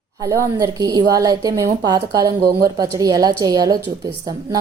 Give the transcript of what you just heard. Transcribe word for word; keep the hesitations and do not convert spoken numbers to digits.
Hello అందరికీ, ఇవాళ అయితే మేము పాతకాలం గోంగూర పచ్చడి ఎలా చేయాలో చూపిస్తాం.